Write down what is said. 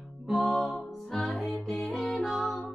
Was heit die Nacht?